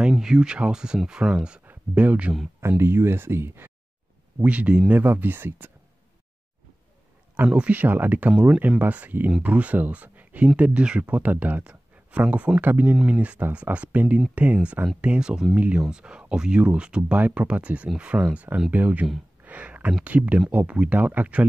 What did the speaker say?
Huge houses in France, Belgium and the USA, which they never visit. An official at the Cameroon embassy in Brussels hinted this reporter that Francophone cabinet ministers are spending tens and tens of millions of euros to buy properties in France and Belgium and keep them up without actually.